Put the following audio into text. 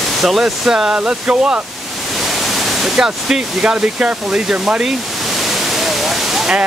So let's go up. Look how steep. You got to be careful. These are muddy.